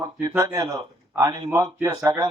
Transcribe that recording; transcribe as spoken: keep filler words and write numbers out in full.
मग तिथं नेलं आणि मग ते सगळ्या.